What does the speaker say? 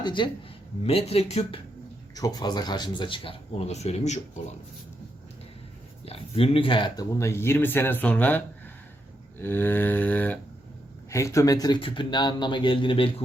Sadece metreküp çok fazla karşımıza çıkar. Onu da söylemiş olalım. Yani günlük hayatta bundan 20 sene sonra hektometre küpün ne anlama geldiğini belki